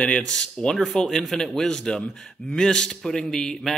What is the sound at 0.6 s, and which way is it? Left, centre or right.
Speech, centre.